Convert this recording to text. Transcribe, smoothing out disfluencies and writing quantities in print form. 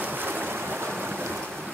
(no speech)